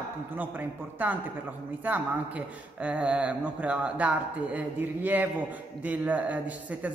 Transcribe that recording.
Appunto un'opera importante per la comunità, ma anche un'opera d'arte di rilievo del XVII.